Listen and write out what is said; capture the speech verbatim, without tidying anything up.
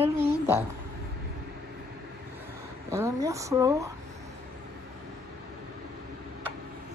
É linda. Ela é minha flor.